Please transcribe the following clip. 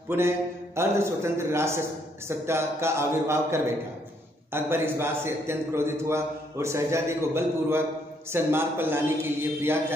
पुनः अर्ध स्वतंत्र राष्ट्र सत्ता का आविर्भाव कर बैठा। अकबर इस बात से अत्यंत क्रोधित हुआ और शहजादे को बलपूर्वक सन्मार्ग पर लाने के लिए प्रयाग।